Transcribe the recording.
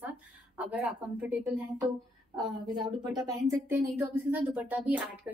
अगर आप कंफर्टेबल हैं तो विदाउट दुपट्टा पहन सकते हैं, नहीं तो आप इसके साथ दुपट्टा भी ऐड कर।